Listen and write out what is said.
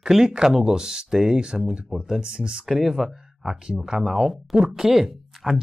Clica no gostei, isso é muito importante, se inscreva aqui no canal, porque a